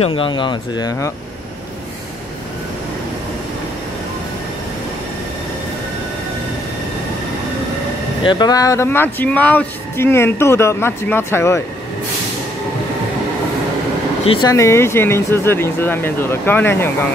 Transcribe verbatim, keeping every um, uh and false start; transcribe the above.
刚刚的时间哈。耶，拜拜，我的麻吉猫，今年度的麻吉猫彩绘，七三零一型零四四零四三编组的高亮型刚。